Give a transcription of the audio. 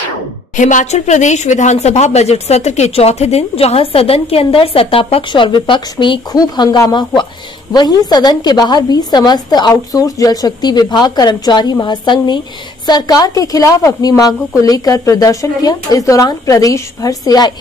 हिमाचल प्रदेश विधानसभा budget सत्र के चौथे दिन जहां सदन के अंदर सत्ता पक्ष और विपक्ष में खूब हंगामा हुआ, वहीं सदन के बाहर भी समस्त आउटसोर्स जल शक्ति विभाग कर्मचारी महासंघ ने सरकार के खिलाफ अपनी मांगों को लेकर प्रदर्शन किया। इस दौरान प्रदेश भर से आए।